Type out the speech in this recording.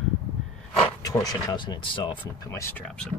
torsion housing itself and put my straps up.